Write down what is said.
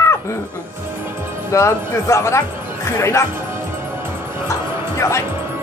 なんてざまだ、暗いな。やばい。